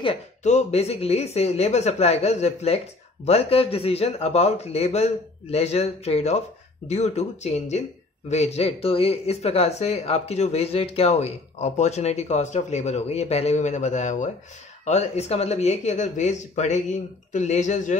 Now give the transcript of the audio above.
ठीक है, तो basically labour supply curve reflects worker decision about labour leisure trade off due to change in wage rate. तो ये इस प्रकार से आपकी जो वेज रेट क्या हुई, opportunity cost of labour हो गई, ये पहले भी मैंने बताया हुआ है। और इसका मतलब ये कि अगर वेज बढ़ेगी तो लेजर जो है।